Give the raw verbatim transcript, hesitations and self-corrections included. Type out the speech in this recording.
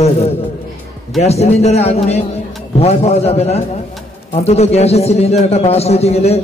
হয়ে যাবে। গ্যাস সিলিন্ডারের আগুনে ভয় পাওয়া যাবে না। অন্তত গ্যাসের সিলিন্ডার একটা বাস্ট হইতে গেলে।